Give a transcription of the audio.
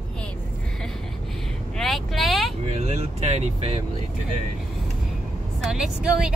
Him. Right, Clay? We're a little tiny family today. So let's go with